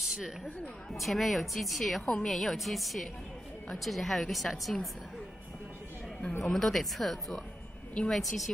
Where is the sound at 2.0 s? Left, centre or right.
Centre.